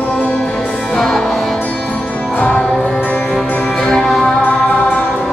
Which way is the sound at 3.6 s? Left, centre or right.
Centre.